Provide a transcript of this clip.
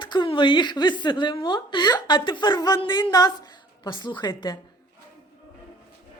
Ми їх веселимо, а тепер вони нас. Послухайте.